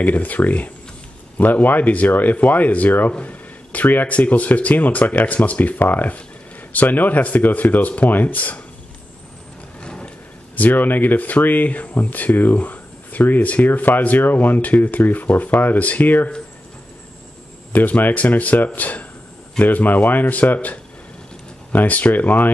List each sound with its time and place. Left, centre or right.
0.0 s speech: left
9.8 s speech: left
17.7 s speech: left